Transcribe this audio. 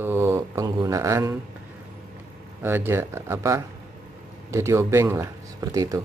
Penggunaan jadi obeng lah seperti itu.